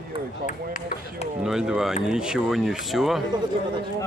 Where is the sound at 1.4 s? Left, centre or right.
Centre.